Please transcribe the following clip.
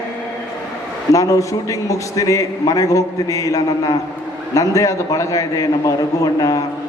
ನಾನು ಶೂಟಿಂಗ್ ಮುಗಿಸ್ತೀನಿ, ಮನೆಗೆ ಹೋಗ್ತೀನಿ. ಇಲ್ಲ, ನನ್ನದೇ ಆದ ಬಳಗ ಇದೆ, ನಮ್ಮ ರಘು ಅಣ್ಣ.